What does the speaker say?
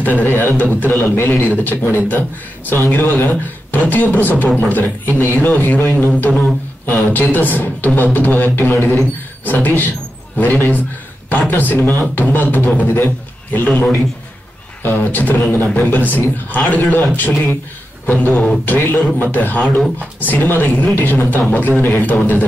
ಇದ್ದಾರೆ, ಯಾರಂತ ಗೊತ್ತಿರಲ್ಲ, ಅಲ್ಲಿ ಮೇಲೆ ಇರುತ್ತೆ, ಚೆಕ್ ಮಾಡಿ ಅಂತ. ಸೊ ಹಂಗಿರುವಾಗ ಪ್ರತಿಯೊಬ್ಬರು ಸಪೋರ್ಟ್ ಮಾಡ್ತಾರೆ. ಇನ್ನು ಹೀರೋ ಹೀರೋಯಿನ್ ಅಂತೂ ಚೇತಸ್ ತುಂಬಾ ಅದ್ಭುತವಾಗಿ ಆಕ್ಟಿಂಗ್ ಮಾಡಿದಿರಿ. Satish very nice. Partner cinema ತುಂಬಾ ಅದ್ಭುತವಾಗಿ ಬಂದಿದೆ, ಎಲ್ಲರೂ ನೋಡಿ, ಚಿತ್ರರಂಗನ ಬೆಂಬಲಿಸಿ. ಹಾಡುಗಳು ಆಕ್ಚುಲಿ ಒಂದು ಟ್ರೇಲರ್ ಮತ್ತೆ ಹಾಡು ಸಿನಿಮಾದ ಇನ್ವಿಟೇಷನ್ ಅಂತ ಮೊದಲಿಂದನೇ ಹೇಳ್ತಾ ಬಂದಿದ್ದಾರೆ.